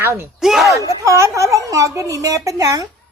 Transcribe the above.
าวนี่ ถอนก็ถอน ถอนผมหงอกอยู่นี่แม่เป็นหยัง